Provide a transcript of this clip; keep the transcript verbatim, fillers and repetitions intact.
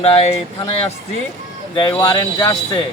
আমরা এই থানায় আসছি যে ওয়ারেন্ট যে আসছে।